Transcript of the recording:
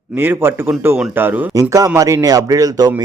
నీరు పట్టుకుంటూ ఉంటారు. ఇంకా మరిన్ని అప్డేట్లతో.